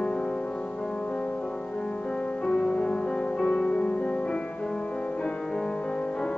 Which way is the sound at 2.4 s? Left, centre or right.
Left.